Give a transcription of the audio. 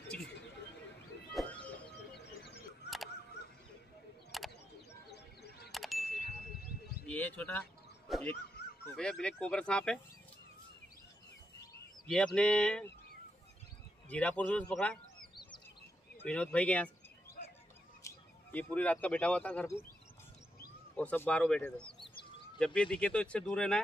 ये छोटा ब्लैक भैया ब्लैक कोबरा सांप है। ये अपने जीरापुर से पकड़ा विनोद भाई के यहाँ से। ये पूरी रात का बैठा हुआ था घर पे और सब बाहर बैठे थे। जब भी दिखे तो इससे दूर रहना है।